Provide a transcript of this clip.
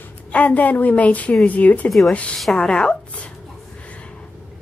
And then we may choose you to do a shout out.